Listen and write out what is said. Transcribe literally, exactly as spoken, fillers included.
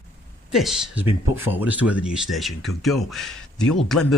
This has been put forward as to where the new station could go. The old Glenburn.